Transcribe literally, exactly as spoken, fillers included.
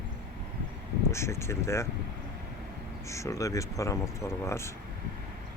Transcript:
Bu şekilde. Şurada bir paramotor var.